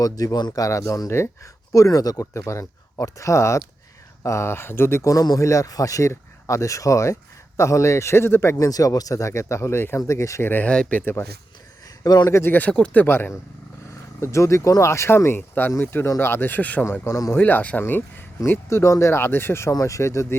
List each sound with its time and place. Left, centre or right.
0.0 s speech: left
2.3 s speech: left
5.4 s speech: left
8.5 s speech: left
10.4 s speech: left
12.0 s speech: left
12.3 s speech: left
13.1 s speech: left
14.2 s speech: left
15.4 s speech: left
17.1 s speech: left
17.3 s speech: left
19.7 s speech: left